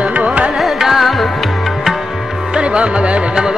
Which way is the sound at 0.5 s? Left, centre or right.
Centre.